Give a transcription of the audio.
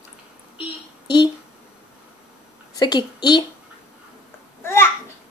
I. Sakyk I.